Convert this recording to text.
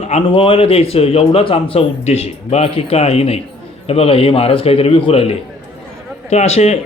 अनुभवायला द्यायचं एवढाच आमचा उद्देश आहे, बाकी काही नाही. हे बघा, हे महाराज काहीतरी विकू राहिले. तर असे.